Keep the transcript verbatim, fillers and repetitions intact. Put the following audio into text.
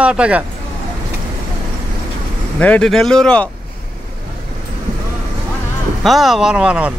అట్టగా నేటి నెల్లూరు. వాన వాన వాన.